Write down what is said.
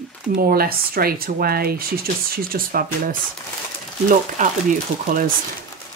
more or less straight away. She's just fabulous. Look at the beautiful colours.